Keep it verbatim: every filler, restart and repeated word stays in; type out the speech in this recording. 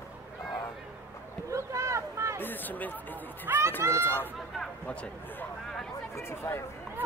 Uh, this is Champions. It, it takes forty minutes half. What's it? forty-five.